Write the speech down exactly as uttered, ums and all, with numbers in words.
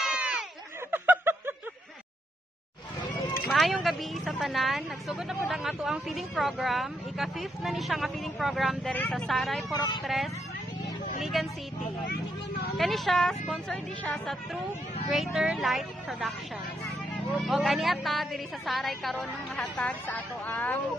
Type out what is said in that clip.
Maayong gabi sa tanan. Nagsugod na pud ang ato ang feeding program. Ika-fifth na ni siya nga feeding program diri sa Saray Purok Tres, Iligan City. Kani siya sponsor di siya sa True Greater Light Productions. Og ani ata diri sa Saray karon mahatag sa ato ang.